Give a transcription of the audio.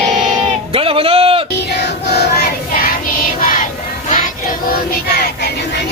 Guard of honour.